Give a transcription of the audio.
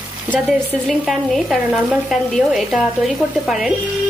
যাদের sizzling pan নেই তারা নর্মাল প্যান দিয়েও এটা তৈরি করতে পারেন।